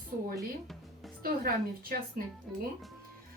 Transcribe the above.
Солі, 100 грамів часнику.